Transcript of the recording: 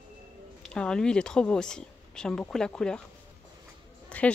Alors lui, il est trop beau aussi. J'aime beaucoup la couleur. Très.